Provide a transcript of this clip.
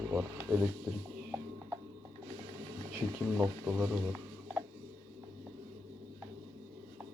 Var. Elektrik çekim noktaları var.